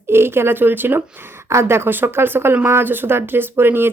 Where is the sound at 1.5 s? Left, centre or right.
Right.